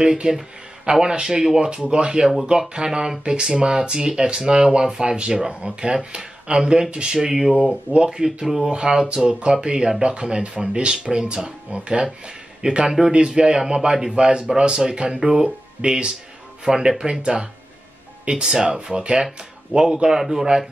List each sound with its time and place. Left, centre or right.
0.0 s speech: centre